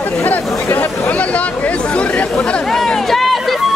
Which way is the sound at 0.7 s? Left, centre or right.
Left.